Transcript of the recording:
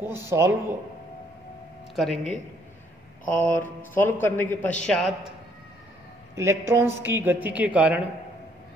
को सॉल्व करेंगे और सॉल्व करने के पश्चात इलेक्ट्रॉन्स की गति के कारण।